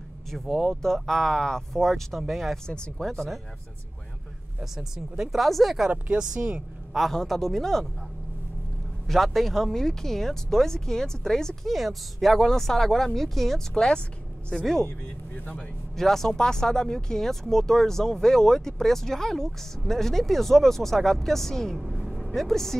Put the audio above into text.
De volta. A Ford também, a F-150, né? Sim, F-150. F-150. Tem que trazer, cara, porque assim, a Ram tá dominando. Tá. Já tem Ram 1500, 2500 e 3500. E agora lançaram agora a 1500 Classic. Você viu? Vi também. Geração passada a 1500 com motorzão V8 e preço de Hilux. A gente nem pisou, meus consagrados, porque assim, nem precisa.